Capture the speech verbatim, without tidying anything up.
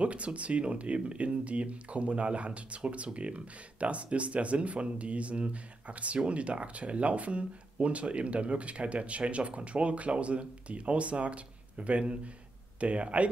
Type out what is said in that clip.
Zurückzuziehen und eben in die kommunale Hand zurückzugeben. Das ist der Sinn von diesen Aktionen, die da aktuell laufen, unter eben der Möglichkeit der Change of Control Klausel, die aussagt, wenn der